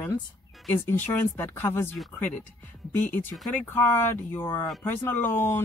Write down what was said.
Is insurance that covers your credit, be it your credit card, your personal loan.